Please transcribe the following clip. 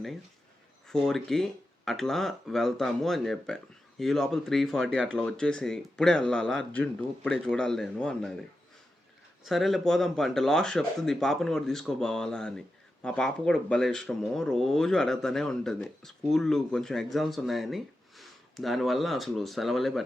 4కి అట్లా వెళ్తాము అని చెప్పా. ఈ లోపల 3:40 అట్లా వచ్చేసి ఇప్పుడే వెళ్ళాలా అర్జెంటు, ఇప్పుడే చూడాలి నేను అన్నది. సరేలే పోదాం పా అంటే లాస్ట్ చెప్తుంది పాపను కూడా తీసుకోపోవాలా అని. మా పాప కూడా భలే ఇష్టము, రోజు అడుగుతూనే ఉంటుంది. స్కూళ్ళు కొంచెం ఎగ్జామ్స్ ఉన్నాయని దానివల్ల అసలు సెలవులే.